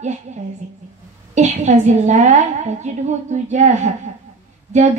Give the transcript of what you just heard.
Yahfazik. Ihfazillah tajidhu tujahak. Jaga.